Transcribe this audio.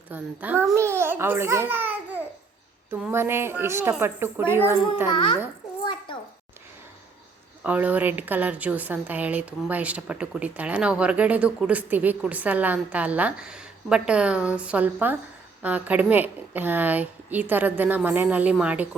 ಅಂತ ಅವಳಿಗೆ ತುಂಬಾ ಇಷ್ಟಪಟ್ಟು ಕುಡಿಯುವಂಥದ್ದು. ಅವಳು red colour juice ಅಂತ ಹೇಳಿ ತುಂಬ ಇಷ್ಟಪಟ್ಟು ಕುಡಿತಾಳೆ. ನಾವು ಹೊರಗಡೆದು ಕುಡಿಸ್ತೀವಿ, ಕುಡಿಸಲ್ಲ ಅಂತ ಅಲ್ಲ, ಬಟ್ ಸ್ವಲ್ಪ ಕಡಿಮೆ ಈ ಥರದ್ದನ್ನು ಮನೆಯಲ್ಲಿ ಮಾಡಿ.